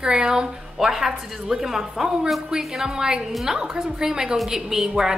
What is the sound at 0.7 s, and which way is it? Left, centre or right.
A woman's voice, centre.